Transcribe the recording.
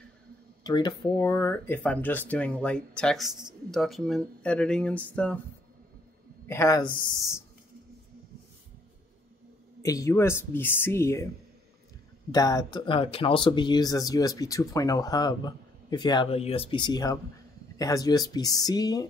3 to 4 if I'm just doing light text document editing and stuff. It has a USB-C that can also be used as USB 2.0 hub if you have a USB-C hub. It has USB-C.